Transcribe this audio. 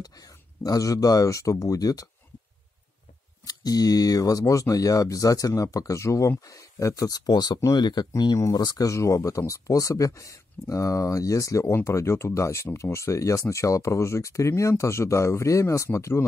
Ожидаю, что будет. И, возможно, я обязательно покажу вам этот способ. Ну или как минимум расскажу об этом способе, если он пройдет удачно. Потому что я сначала провожу эксперимент, ожидаю время, смотрю.